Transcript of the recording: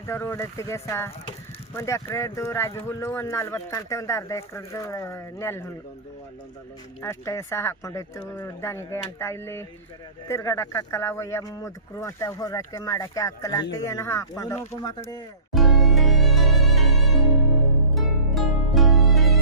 ರೋಡತ್ತಿಗೆ ಸಹ 1 ಎಕರೆದು ರಾಗಿ ಹುಲ್ಲು, ಒಂದು 40 ಕಂತೆ, ಒಂದು ಅರ್ಧ ಎಕರೆದು ನೆಲ ಹುಲ್ಲು ಅಷ್ಟೇ ಸಹ ಹಾಕೊಂಡಿತ್ತು ದನಿಗೆ ಅಂತ. ಇಲ್ಲಿ ತಿರ್ಗಾಡಕ್ಕಾಗಲ್ಲ, ಒಯ್ಯ ಮುದುಕರು ಅಂತ ಹೊರಕ್ಕೆ ಮಾಡೋಕ್ಕೆ ಹಾಕಲ್ಲ ಅಂತ ಏನೋ ಹಾಕೊಂಡು.